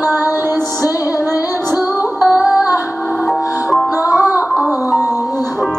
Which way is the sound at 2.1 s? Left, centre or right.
Left.